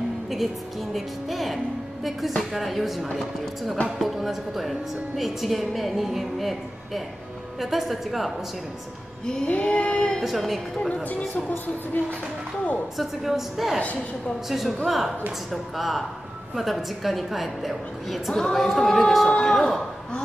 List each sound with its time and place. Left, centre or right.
0.9 s a woman's voice: centre
9.2 s music: centre
9.5 s a sound: left
10.2 s a woman's voice: centre
11.1 s a woman's voice: left
12.9 s a woman's voice: centre